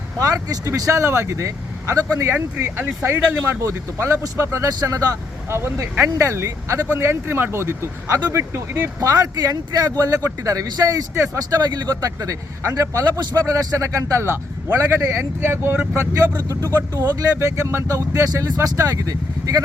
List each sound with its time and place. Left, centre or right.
0.2 s speech: right
5.5 s speech: right
9.0 s speech: right
16.9 s speech: right
18.2 s speech: right